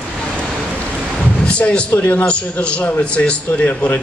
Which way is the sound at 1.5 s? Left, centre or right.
Left.